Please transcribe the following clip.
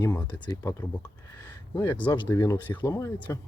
Знімати цей патрубок. Ну, як завжди, він у всіх ламається.